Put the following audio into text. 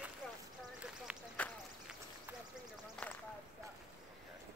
Turn to something else. Feel free to run for 5 steps. Okay.